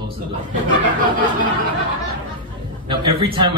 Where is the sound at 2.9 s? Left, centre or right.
Centre.